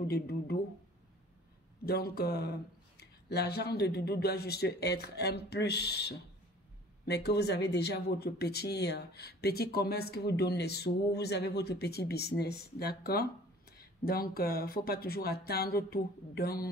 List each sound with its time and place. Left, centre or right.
0.1 s speech: left
1.9 s speech: left